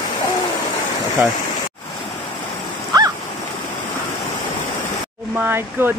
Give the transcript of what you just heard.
Okay. Oh my god.